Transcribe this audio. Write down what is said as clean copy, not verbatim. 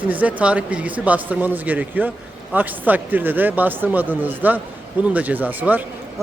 Tarih bilgisi bastırmanız gerekiyor. Aksi takdirde de bastırmadığınızda bunun da cezası var.